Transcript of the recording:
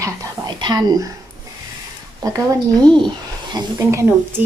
ค่ะถวายท่าน แล้วก็วันนี้อันนี้เป็นขนมจี